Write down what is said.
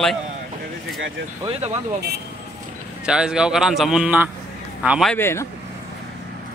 चाळीसगावकरांचा मुन्ना हा my B आहे ना.